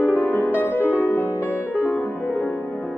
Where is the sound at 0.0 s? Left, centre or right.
Left.